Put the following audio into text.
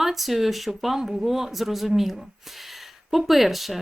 Щоб вам було зрозуміло. По-перше,